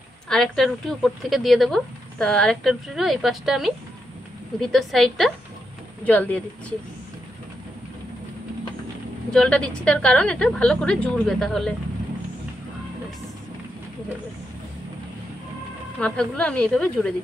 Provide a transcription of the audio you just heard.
আর একটা রুটি উপর থেকে দিয়ে দেবো। তা আরেকটা রুটিরও এই পাশটা আমি ভিতর সাইডটা জল দিয়ে দিচ্ছি। জলটা দিচ্ছি তার কারণ এটা ভালো করে জুড়বে তাহলে। মাথাগুলো আমি এইভাবে জুড়ে দিচ্ছি।